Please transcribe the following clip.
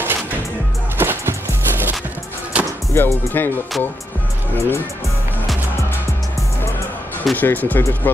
We got what we came up for. You know what I mean? Appreciation to this brother.